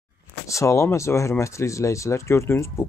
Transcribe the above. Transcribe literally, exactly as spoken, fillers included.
Salam əziz və hörmətli izləyicilər. Gördüyünüz bu